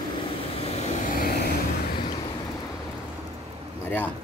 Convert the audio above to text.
Maria.